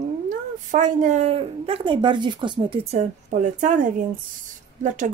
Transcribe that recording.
No, fajne, jak najbardziej w kosmetyce polecane, więc dlaczego